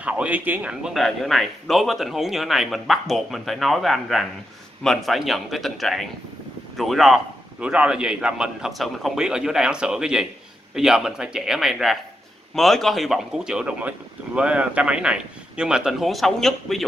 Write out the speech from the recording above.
Hỏi ý kiến ảnh vấn đề như thế này. Đối với tình huống như thế này, mình bắt buộc mình phải nói với anh rằng mình phải nhận cái tình trạng rủi ro. Rủi ro là gì? Là mình thật sự mình không biết ở dưới đây nó sửa cái gì. Bây giờ mình phải chẻ main ra mới có hy vọng cứu chữa được với cái máy này. Nhưng mà tình huống xấu nhất, ví dụ.